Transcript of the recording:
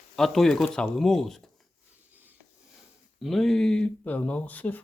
A tu jego cały mózg. No i pełno syfu.